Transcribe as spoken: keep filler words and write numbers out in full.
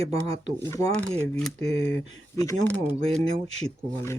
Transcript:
Багато уваги від, е, від нього ви не очікували.